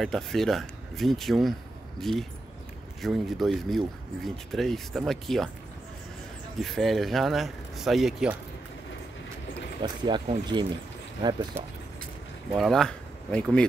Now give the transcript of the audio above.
Quarta-feira, 21 de junho de 2023. Estamos aqui, ó, de férias já, né? Saí aqui, ó, passear com o Jimmy, né, pessoal? Bora lá? Vem comigo.